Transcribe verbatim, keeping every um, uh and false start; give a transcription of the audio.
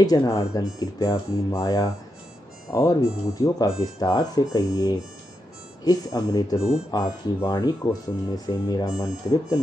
जनार्दन, कृपया अपनी माया और विभूतियों का विस्तार से कहिए। इस अमृत रूप आपकी वाणी को सुनने से मेरा मन तृप्त।